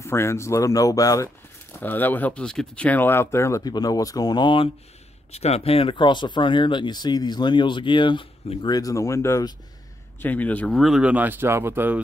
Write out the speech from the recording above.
Friends, let them know about it. That would help us get the channel out there and let people know what's going on. Just kind of panning across the front here, letting you see these lineals again, the grids and the windows. Champion does a really, really nice job with those.